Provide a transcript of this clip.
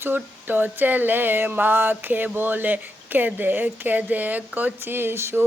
ছোট্ট ছেলে মাকে বলে কেঁদে কেঁদে কচি।